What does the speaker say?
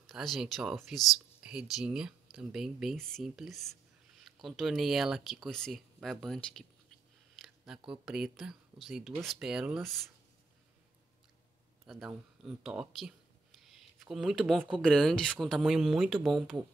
Tá, gente? Ó, eu fiz redinha também, bem simples. Contornei ela aqui com esse barbante aqui na cor preta. Usei duas pérolas pra dar um toque. Ficou muito bom, ficou grande, ficou um tamanho muito bom.